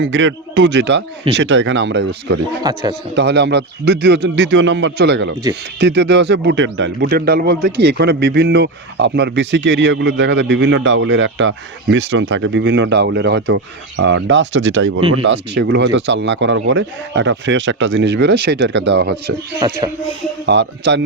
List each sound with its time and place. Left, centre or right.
0.0 s a man's voice: right
2.6 s speech: centre
3.2 s a man's voice: right
19.1 s speech: centre
20.5 s a man's voice: right